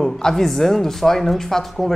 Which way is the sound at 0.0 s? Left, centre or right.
Centre.